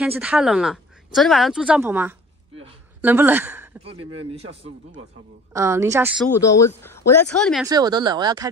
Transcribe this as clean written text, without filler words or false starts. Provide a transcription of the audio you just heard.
天气太冷了，昨天晚上住帐篷吗？对呀。冷不冷？这里面零下15度吧，差不多。嗯，零下15度，我在车里面睡我都冷，我要开。